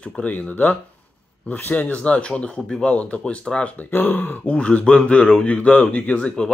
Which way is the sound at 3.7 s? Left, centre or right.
Left.